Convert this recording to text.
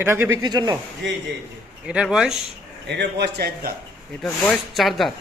এটা কি বিক্রির জন্য? জি জি জি। এটার বয়স? এটার বয়স 4 দাঁত। এটার বয়স 4 দাঁত।